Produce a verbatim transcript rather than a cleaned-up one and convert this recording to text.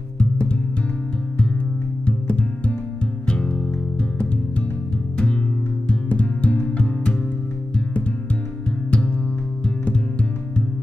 (no speech)